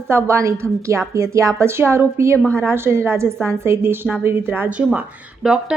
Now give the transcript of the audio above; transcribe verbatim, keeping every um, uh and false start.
ફસાવવાની ધમકી આપી હતી. આ પછી આરોપીએ મહારાષ્ટ્ર અને રાજસ્થાન સહિત દેશના વિવિધ રાજ્યોમાં ડોક્ટર.